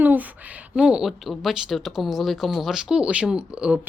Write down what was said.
Ну, от, бачите, в такому великому горшку. В общем,